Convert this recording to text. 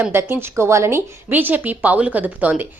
దక్కించుకోవాలని BJP పావులు కదుపుతోంది.